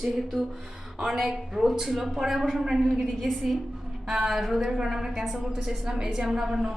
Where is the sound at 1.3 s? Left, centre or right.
Centre.